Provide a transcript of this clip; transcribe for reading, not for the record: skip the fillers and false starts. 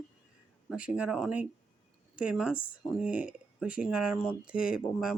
ওনার সিঙ্গারা অনেক ফেমাস। উনি ওই সিঙ্গারার মধ্যে বোম্বাই।